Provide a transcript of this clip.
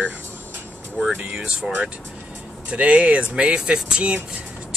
Word to use for it. Today is May 15th,